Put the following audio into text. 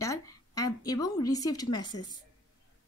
এবং received message.